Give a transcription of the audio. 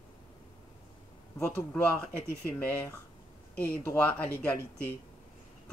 Votre gloire est éphémère et droit à l'égalité.